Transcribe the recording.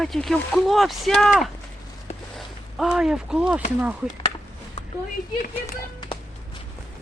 Як я вколовся! А, я вколовся нахуй. То йдіть.